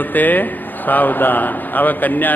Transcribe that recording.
તે સાવધાન. હવે કન્યા.